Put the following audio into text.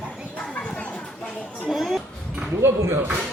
누가 보면.